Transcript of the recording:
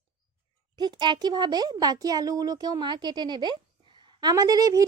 ঠিক একইভাবে বাকি আলুগুলোকেও মা কেটে নেবে। আমাদের এই